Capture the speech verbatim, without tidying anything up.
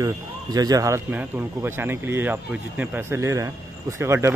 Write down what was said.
जर्जर हालत में है, तो उनको बचाने के लिए आप जितने पैसे ले रहे हैं उसके अगर डबल।